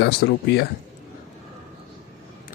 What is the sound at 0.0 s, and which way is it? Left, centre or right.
Speech, left.